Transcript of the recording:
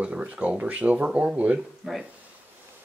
Whether it's gold or silver or wood. Right.